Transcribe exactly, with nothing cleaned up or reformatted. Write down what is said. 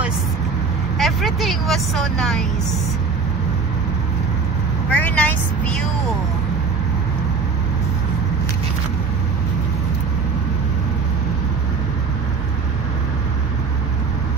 Everything was so nice. Very nice view.